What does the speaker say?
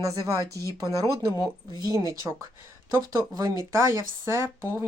Називають її по-народному віничок, тобто вимітає все повністю.